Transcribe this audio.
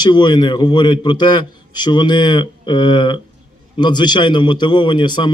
Воїни говорять про те, що вони надзвичайно мотивовані саме.